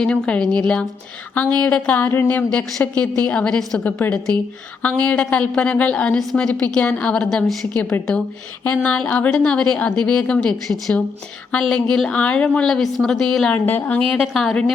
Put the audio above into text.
കഴിഞ്ഞില്ല. അങ്ങയുടെ കാരുണ്യം രക്ഷയ്ക്കെത്തി അവരെ സുഖപ്പെടുത്തി. അങ്ങയുടെ കൽപ്പനകൾ അനുസ്മരിപ്പിക്കാൻ അവർ ദംശിക്കപ്പെട്ടു. എന്നാൽ അവിടുന്ന് അവരെ അതിവേഗം രക്ഷിച്ചു. അല്ലെങ്കിൽ ആഴമുള്ള വിസ്മൃതിയിലാണ്ട് അങ്ങയുടെ കാരുണ്യം.